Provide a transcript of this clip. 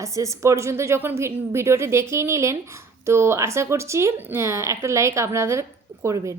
আর শেষ পর্যন্ত যখন ভিডিওটি দেখেই নিলেন, তো আশা করছি একটা লাইক আপনাদের করবেন।